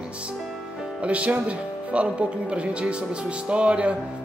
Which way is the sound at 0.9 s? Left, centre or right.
Right.